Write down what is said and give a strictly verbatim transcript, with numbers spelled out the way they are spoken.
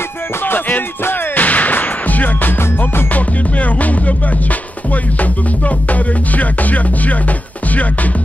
The end. Check it. I'm the fucking man who the match it. Blazing the stuff that ain't check, check, check it, check it.